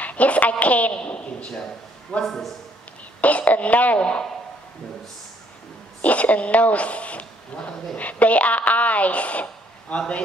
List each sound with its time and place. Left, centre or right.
0.0 s a man's voice: left
2.2 s a man's voice: centre
3.2 s a woman's voice: left
6.0 s a woman's voice: left